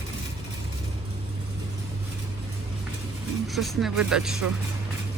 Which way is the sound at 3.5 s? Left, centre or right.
Centre.